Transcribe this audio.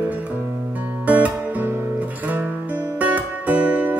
(no speech)